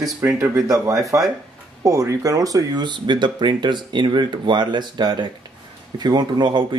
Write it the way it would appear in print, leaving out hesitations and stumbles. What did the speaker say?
This printer with the Wi-Fi, or you can also use with the printer's inbuilt wireless direct. If you want to know how to